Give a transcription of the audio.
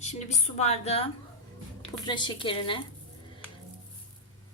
Şimdi bir su bardağı pudra şekerini.